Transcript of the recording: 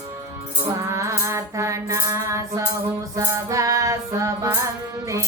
સ્વાર્થના સહુ સગા સંબંધી.